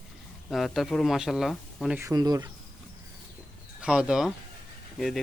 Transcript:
তারপরও মাশাল্লাহ অনেক সুন্দর খাওয়া দাওয়া।